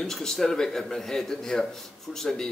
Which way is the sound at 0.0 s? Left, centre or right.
Centre.